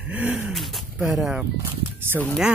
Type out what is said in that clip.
But so now.